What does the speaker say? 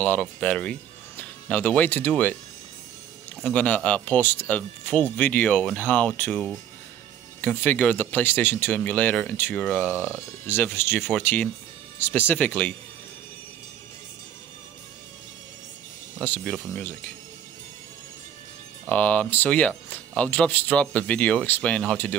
A lot of battery. Now the way to do it, I'm gonna post a full video on how to configure the PlayStation 2 emulator into your Zephyrus G14 specifically. That's a beautiful music. So yeah, I'll drop a video explaining how to do